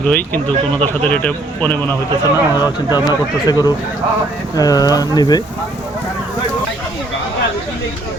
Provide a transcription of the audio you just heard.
আগ্রহী, কিন্তু কোনোটার সাথে রেটে পনে মনে হইতেছে না। ওনারাও চিন্তা ভাবনা করতেছে গরু নিবে।